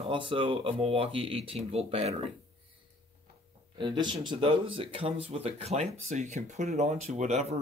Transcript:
Also a Milwaukee 18-volt battery. In addition to those, it comes with a clamp so you can put it onto whatever